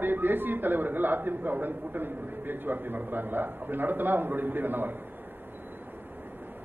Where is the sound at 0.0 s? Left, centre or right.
Right.